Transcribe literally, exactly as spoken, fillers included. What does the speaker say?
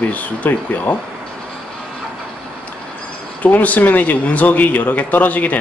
수도 있고요. 조금 있으면 이제 운석이 여러 개 떨어지게 되는.